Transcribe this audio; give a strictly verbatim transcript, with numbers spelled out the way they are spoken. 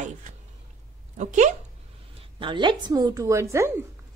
Okay. Now let's move towards the